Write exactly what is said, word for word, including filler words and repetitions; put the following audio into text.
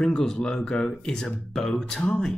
Pringles logo is a bow tie.